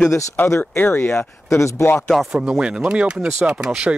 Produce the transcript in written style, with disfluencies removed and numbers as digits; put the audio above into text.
To this other area that is blocked off from the wind. And let me open this up and I'll show you.